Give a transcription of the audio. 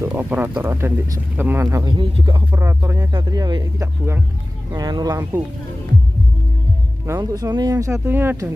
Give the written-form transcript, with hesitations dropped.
Untuk operator ada di sebelah mana? Ini juga operatornya Satria, kayak kita buang nganu lampu. Nah, untuk Sony yang satunya ada.